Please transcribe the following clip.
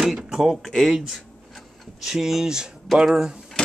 Meat, Coke, eggs, cheese, butter.